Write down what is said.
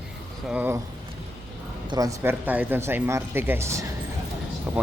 So, transfer tayo doon sa MRT, guys.